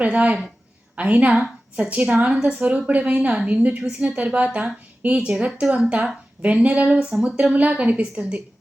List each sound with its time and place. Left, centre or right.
0.0 s a woman's voice: right